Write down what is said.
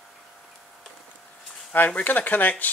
And we're going to connect